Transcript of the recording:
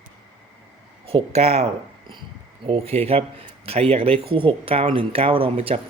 69 โอเคครับ ใครอยากได้คู่ 69 19 ลองไปจับ